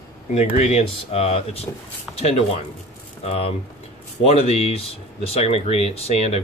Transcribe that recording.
And the ingredients, it's 10 to 1. One of these, the second ingredient, sand, I've